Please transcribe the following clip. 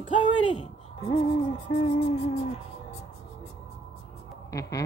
Color it in.